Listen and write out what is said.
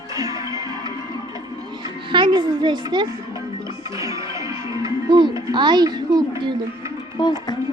Hangisini seçtin? Hulk. Ay, Hulk diyordum. Hulk.